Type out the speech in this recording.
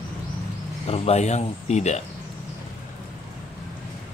Terbayang tidak?